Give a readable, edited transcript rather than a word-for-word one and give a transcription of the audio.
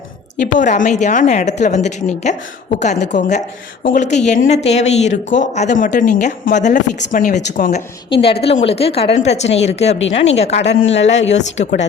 இப்போ ஒரு அமைதியான இடத்துல வந்துட்டு நீங்கள் உட்காந்துக்கோங்க. உங்களுக்கு என்ன தேவை இருக்கோ அதை மட்டும் நீங்கள் முதல்ல ஃபிக்ஸ் பண்ணி வச்சுக்கோங்க. இந்த இடத்துல உங்களுக்கு கடன் பிரச்சனை இருக்குது அப்படின்னா நீங்கள் கடனெல்லாம் யோசிக்கக்கூடாது.